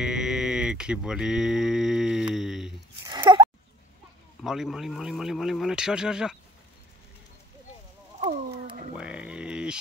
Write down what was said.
ခံဘိလံ. မီလံ မီလံ မီလံ မီလံ မီလံ မီလံ ထံထီၣ် ထံထီၣ် ထံထီၣ်. ဝဲ